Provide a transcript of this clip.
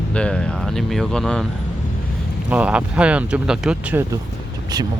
네, 아니면 이거는 앞 타이어는 좀 이따 교체도 좀 지금.